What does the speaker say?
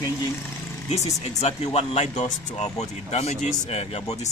Changing. This is exactly what light does to our body. It damages your body.